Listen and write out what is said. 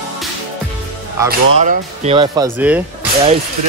Agora, quem vai fazer é a estrela.